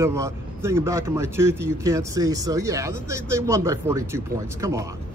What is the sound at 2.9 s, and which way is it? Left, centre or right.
Speech, right.